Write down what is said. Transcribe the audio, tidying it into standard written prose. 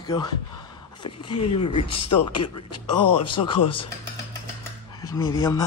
Go. I think I can't even reach. Still can't reach. Oh, I'm so close. Here's medium.